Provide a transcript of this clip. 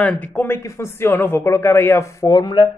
Como é que funciona? Eu vou colocar aí a fórmula.